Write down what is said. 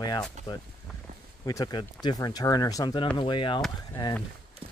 Way out, but we took a different turn or something on the way out, and